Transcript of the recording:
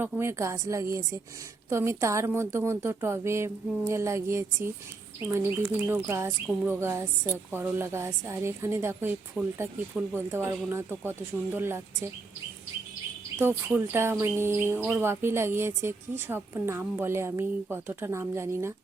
রকমের গাছ লাগিয়েছে। তো আমি তার মধ্যে মধ্যে টবে লাগিয়েছি মানে বিভিন্ন গাছ, কুমড়ো গাছ, করলা গাছ। আর এখানে দেখো এই ফুলটা কি ফুল বলতে পারবো না, তো কত সুন্দর লাগছে। তো ফুলটা মানে ওর বাপি লাগিয়েছে, কি সব নাম বলে আমি অতটা নাম জানি না।